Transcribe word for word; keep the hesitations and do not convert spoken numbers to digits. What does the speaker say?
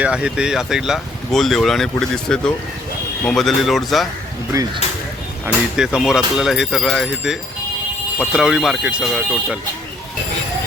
आहे ते या साईडला गोल देऊळ आणि पुढे दिसतोय तो मोहम्मद अली रोडचा ब्रिज आणि इथे समोर आपल्याला हे सगळं आहे ते पत्रावळी मार्केट सगळं टोटल.